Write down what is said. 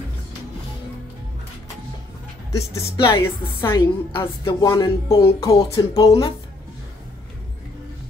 This display is the same as the one in Bourne Court in Bournemouth.